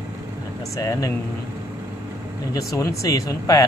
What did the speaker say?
กระแส 1.0408